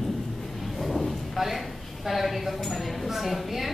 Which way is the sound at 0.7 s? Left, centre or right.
Centre.